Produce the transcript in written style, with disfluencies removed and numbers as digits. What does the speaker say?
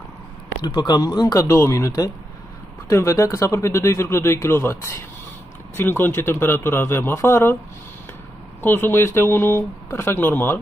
După cam încă 2 minute, putem vedea că se apropie de 2,2 kW. Ținând cont ce temperatură avem afară, consumul este unul perfect normal.